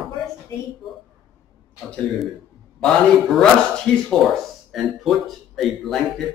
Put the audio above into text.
First aid book. I'll tell you in a minute. Barney brushed his horse and put a blanket.